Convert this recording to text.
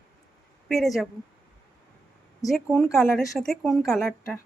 পেরে যাব যে কোন কালারের সাথে কোন কালারটা।